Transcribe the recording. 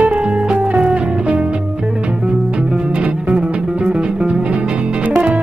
(no speech)